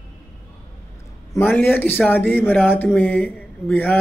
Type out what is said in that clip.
मान लिया कि शादी बारात में, बियाह।